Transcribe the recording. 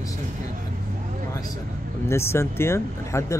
السنتين لحد 12 سنة. من السنتين لحد.